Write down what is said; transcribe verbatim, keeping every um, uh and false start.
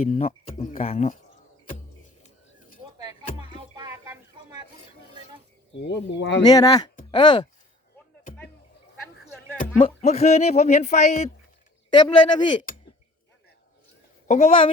ดินเนาะตรงกลางเนาะ แต่เข้ามาเอาปลากันเข้ามาทั้งคืนเลยเนาะ โอ้ยบัว เนี่ยนะ เออ คนเต็มสันเขื่อนเลย เมื่อเมื่อคืนนี้ผมเห็นไฟเต็มเลยนะพี่ ผมก็ว่า